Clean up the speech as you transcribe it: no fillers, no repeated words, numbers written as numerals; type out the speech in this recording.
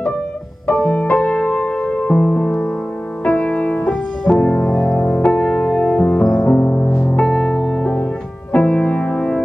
(no speech)